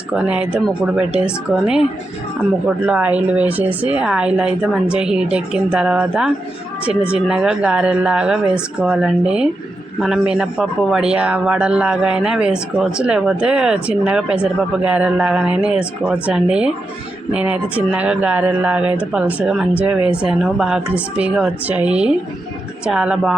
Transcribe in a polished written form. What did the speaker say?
కొని అయితే ముకుడు పెట్టేసుకొని ఆ ముకుడులో ఆయిల్ వేసేసి, ఆయిల్ అయితే మంచిగా హీట్ ఎక్కిన తర్వాత చిన్న చిన్నగా గారెల్లాగా వేసుకోవాలండి. మనం మినప్పప్పు వడల్లాగా అయినా వేసుకోవచ్చు, లేకపోతే చిన్నగా పెసరపప్పు గారెల్లాగానైనా వేసుకోవచ్చు అండి. నేనైతే చిన్నగా గారెల్లాగా అయితే పలుచగా మంచిగా వేసాను. బాగా క్రిస్పీగా వచ్చాయి, చాలా బాగా.